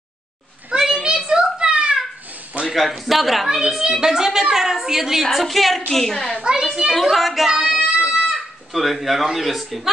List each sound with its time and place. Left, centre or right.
0.7 s a sound: centre
1.7 s a sound: right
2.6 s a man's voice: centre
3.4 s a woman's voice: centre
5.2 s speech: centre
6.3 s a child's voice: right
6.9 s a man's voice: centre
8.0 s a sound: centre
8.4 s speech: centre